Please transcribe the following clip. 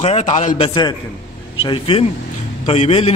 على البساتم، شايفين؟ طيب إيه اللي